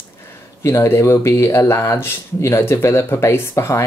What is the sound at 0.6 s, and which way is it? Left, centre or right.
Speech, left.